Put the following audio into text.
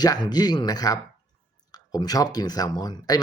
อย่างยิ่งนะครับ ผมชอบกินแซลมอน